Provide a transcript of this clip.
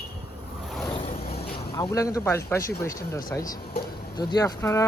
ওগুলা কিন্তু 22 22 standard size. যদি আপনারা।